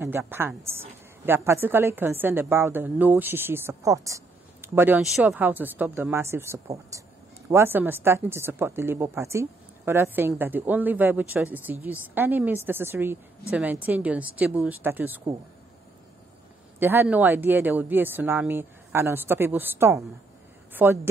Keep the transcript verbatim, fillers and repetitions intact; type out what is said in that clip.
In their pants. They are particularly concerned about the no shishi support, but they're unsure of how to stop the massive support. While some are starting to support the Labour Party, others think that the only viable choice is to use any means necessary to maintain the unstable status quo. They had no idea there would be a tsunami, an unstoppable storm. For